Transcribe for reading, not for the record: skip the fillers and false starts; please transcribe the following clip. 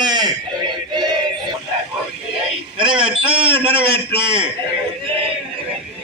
நிறைவேற்று, நிறைவேற்று.